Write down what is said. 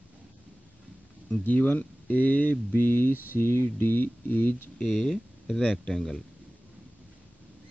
Given ABCD is a rectangle.